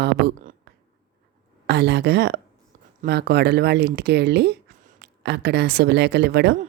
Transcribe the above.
బాబు. అలాగా మా కోడలు వాళ్ళ ఇంటికి వెళ్ళి అక్కడ శుభలేఖలు ఇవ్వడం.